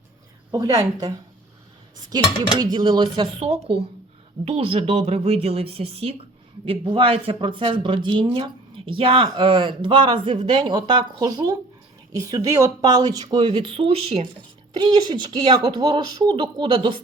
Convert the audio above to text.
Погляньте, скільки виділилося соку, дуже добре виділився сік, відбувається процес бродіння. Я два рази в день отак хожу і сюди от паличкою від суші трішечки як от ворошу докуда.